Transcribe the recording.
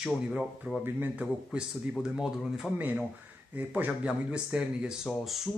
Però probabilmente con questo tipo di modulo ne fa meno. E poi abbiamo i due esterni che sono.